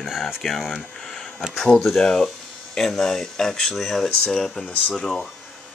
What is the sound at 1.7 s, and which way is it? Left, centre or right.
Speech, centre.